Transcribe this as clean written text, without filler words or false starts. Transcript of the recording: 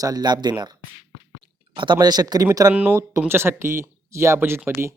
लाभ देणार. आता माझ्या शेतकरी मित्रांनो, तुमच्यासाठी या बजेटमध्ये.